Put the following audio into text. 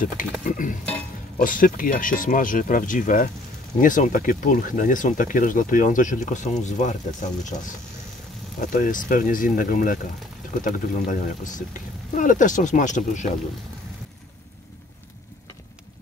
Oscypki. Oscypki, jak się smaży prawdziwe, nie są takie pulchne, nie są takie rozlatujące się, tylko są zwarte cały czas. A to jest pewnie z innego mleka, tylko tak wyglądają jak oscypki. No ale też są smaczne, bo już jadłem.